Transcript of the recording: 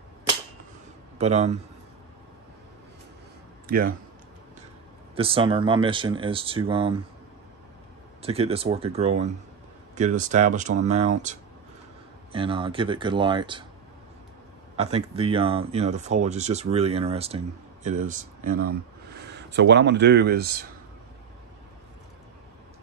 But yeah, this summer my mission is to get this orchid growing, get it established on a mount, and give it good light. I think the foliage is just really interesting. It is. And so what I'm going to do is